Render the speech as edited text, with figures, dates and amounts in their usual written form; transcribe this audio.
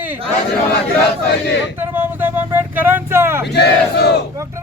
Doctor Babasaheb आंबेडकरांचा. Doctor.